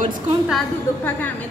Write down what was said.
Vou descontar do pagamento.